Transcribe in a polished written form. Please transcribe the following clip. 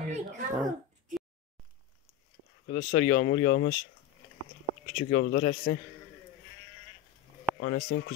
Tamam. Arkadaşlar yağmur yağmış. Küçük yavrular hepsi annesinin.